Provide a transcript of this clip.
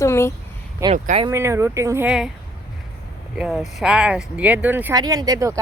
તમે એનું કાયમીનું રૂટિન હે. જે દોન સારી ને તે તો.